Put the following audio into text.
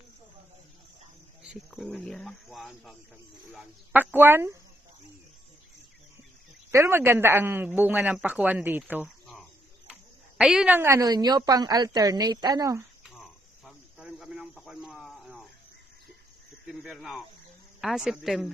Si Kuya. Pakwan, pag tag-ulan. Pakwan? Pero maganda ang bunga ng pakwan dito. Oh. Ayun ang ano nyo, pang alternate, ano? Oh. Pag tanim kami ng pakwan mga ano, September na. Ah, September.